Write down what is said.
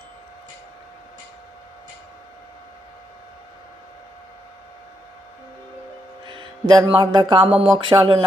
ధర్మార్థ కామ మోక్షాలు.